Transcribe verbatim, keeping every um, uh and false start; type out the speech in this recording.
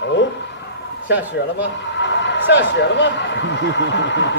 哦，下雪了吗？下雪了吗？